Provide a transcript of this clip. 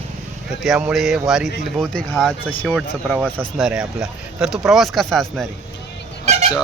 तर त्यामुळे वारीतील बहुतेक हा आजचा शेवटचा प्रवास असणार आहे आपला. तर तो प्रवास कसा असणार आहे? आजच्या.